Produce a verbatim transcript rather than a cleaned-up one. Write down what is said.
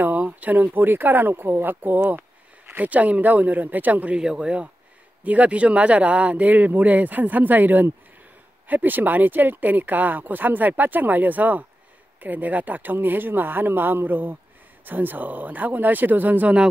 저는 보리 깔아놓고 왔고 배짱입니다. 오늘은 배짱 부리려고요. 네가 비 좀 맞아라. 내일 모레 한 삼, 사일은 햇빛이 많이 쬐 때니까 그 삼, 사일 바짝 말려서 그래 내가 딱 정리해주마 하는 마음으로 선선하고 날씨도 선선하고.